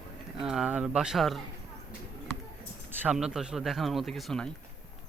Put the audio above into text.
আর বাসার সামনে তো আসলে দেখানোর মতো কিছু নাই।